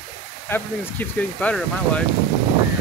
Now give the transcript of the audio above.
Everything just keeps getting better in my life.